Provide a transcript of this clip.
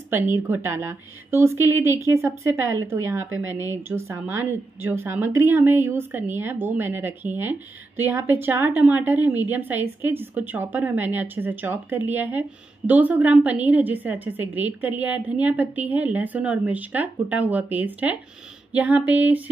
पनीर घोटाला। तो उसके लिए देखिए, सबसे पहले तो यहाँ पे मैंने जो सामग्री हमें यूज़ करनी है वो मैंने रखी है। तो यहाँ पे 4 टमाटर हैं मीडियम साइज़ के, जिसको चॉपर में मैंने अच्छे से चॉप कर लिया है। 200 ग्राम पनीर है जिसे अच्छे से ग्रेट कर लिया है। धनिया पत्ती है, लहसुन और मिर्च का कुटा हुआ पेस्ट है। यहाँ पे।